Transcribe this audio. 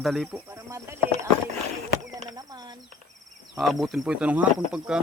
Dali po. Para madali, ay uulan na naman. Aabutin po ito ng hapon pagka.